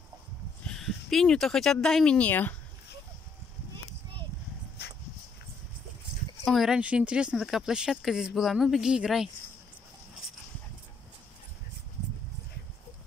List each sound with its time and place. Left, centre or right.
0.7 s speech: centre
2.1 s speech: left
6.4 s speech: centre
6.8 s speech: centre